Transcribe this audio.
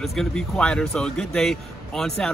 It's going to be quieter, so a good day on Saturday.